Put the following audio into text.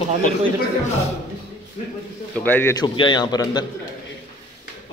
तो गाइस ये छुप गया यहाँ पर अंदर।